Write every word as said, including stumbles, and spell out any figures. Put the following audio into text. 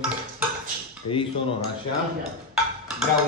Pe X sonor, așa. Vreau.